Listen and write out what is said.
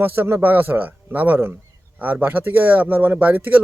হচ্ছে আপনার বাগআঁচড়া নাভারণ, আর বাসা থেকে আপনার মানে বাইরে থেকে।